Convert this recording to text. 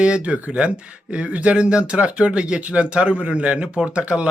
Dökülen, üzerinden traktörle geçilen tarım ürünlerini, portakallar.